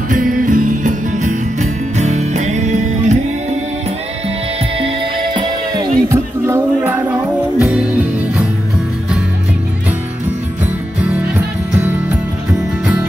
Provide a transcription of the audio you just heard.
Hey, put the load right on me.